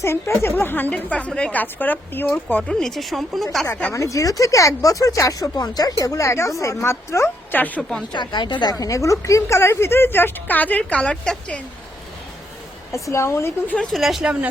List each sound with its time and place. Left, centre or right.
0.0 s a woman's voice: left; by 1.6 s centre
1.6 s a woman's voice: left
2.6 s speech: centre
3.9 s speech: left
6.0 s a woman's voice: left
7.5 s a woman's voice: centre
7.8 s speech: centre
8.1 s speech: left
8.7 s a woman's voice: left; by 11.6 s centre
12.9 s a woman's voice: left
13.9 s speech: centre